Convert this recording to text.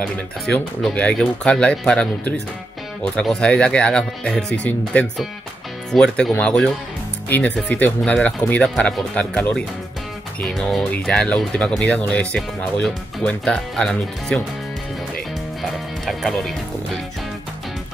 La alimentación lo que hay que buscarla es para nutrirse. Otra cosa es ya que hagas ejercicio intenso, fuerte como hago yo, y necesites una de las comidas para aportar calorías. Y ya en la última comida no le eches, como hago yo, cuenta a la nutrición, sino que para aportar calorías, como te he dicho.